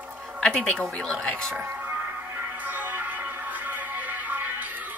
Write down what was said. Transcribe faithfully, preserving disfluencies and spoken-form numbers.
I think they're gonna be a little extra.